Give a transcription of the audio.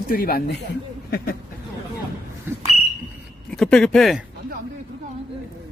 들이 많네. 급해 급해.